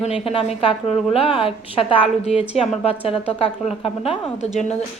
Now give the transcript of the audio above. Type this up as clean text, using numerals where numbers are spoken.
এখানে আমি কাঁকরোলগুলো একসাথে আলু দিয়েছি। আমার বাচ্চারা তো কাঁকরোল খাবে না, ওদের জন্য।